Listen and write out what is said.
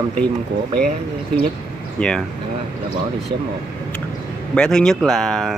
Tim của bé thứ nhất. Dạ. Đó, là bỏ đi sớm một. Bé thứ nhất là.